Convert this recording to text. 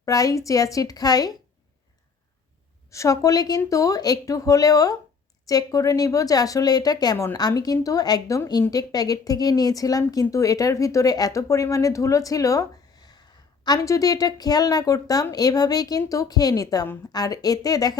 প্রায়ই chia seed খাই। সকলে কিন্তু একটু হলেও চেক করে নিব যে আসলে এটা কেমন। আমি কিন্তু একদম ইনটেক প্যাকেট থেকেই নিয়েছিলাম, কিন্তু এটার ভিতরে এত পরিমাণে ধুলো ছিল, আমি যদি এটা খেয়াল না করতাম এভাবেই কিন্তু খেয়ে নিতাম। আর এতে দেখা